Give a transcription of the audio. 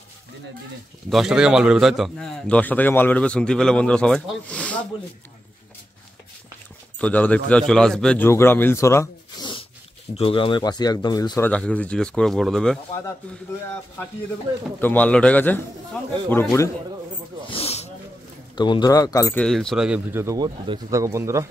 10টা থেকে মাল বেরোবে, তাই তো? 10টা থেকে মাল বেরোবে, শুনতে পেলে বন্ধুরা সবাই। তো যারা দেখতে চাও চলে আসবে জৌগ্রাম ইলসরা, জৌগ্রামের পাশেই একদম ইলসরা, যাকে কিছু জিজ্ঞেস করে বলে দেবে। তো মাল লোড হয়ে গেছে পুরোপুরি। তো বন্ধুরা কালকে ইলসরা গিয়ে ভিডিও দেবো, তো দেখতে থাকো বন্ধুরা।